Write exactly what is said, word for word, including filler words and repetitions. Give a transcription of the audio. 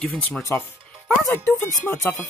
Doofenshmirtz off. I was like Doofenshmirtz off of.